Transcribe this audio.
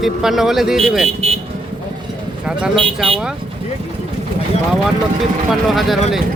53 হলে দিয়ে দিবেন। 57 চাওয়া, 52 53 হাজার হলে।